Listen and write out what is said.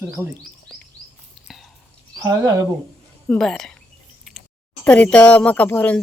खाऊ दे. हा झालं भाऊ. बर, तर इथं मका भरून.